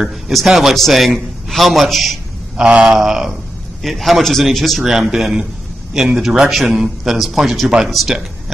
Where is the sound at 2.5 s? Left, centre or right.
Centre.